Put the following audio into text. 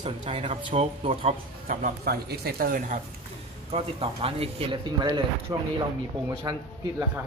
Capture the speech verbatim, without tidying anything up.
สนใจนะครับโช้คตัวท็อปสำหรับใส่ Exciter นะครับ ก็ติดต่อร้าน เอ เค Racing มาได้เลย ช่วงนี้เรามีโปรโมชั่นที่ราคา